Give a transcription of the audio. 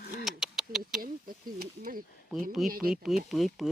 ซื้อเสียมก็ซื้อมัน ปื้ยปื้ยปื้ยปื้ยปื้ยปื้ย